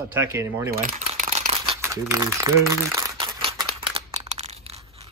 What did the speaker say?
Not tacky anymore anyway. Give it a shake.